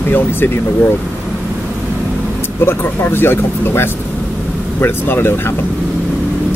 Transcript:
The only city in the world. But obviously I come from the West, where it's not allowed to happen.